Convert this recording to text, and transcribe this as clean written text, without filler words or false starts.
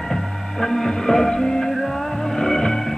Come sto girando.